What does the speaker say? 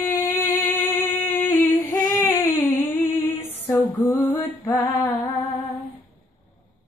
So goodbye.